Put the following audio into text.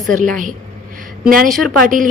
पसरला आहे. ज्ञानेश्वर पाटील.